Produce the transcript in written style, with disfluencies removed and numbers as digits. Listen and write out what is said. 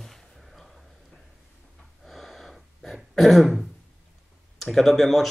I kad dobije moć.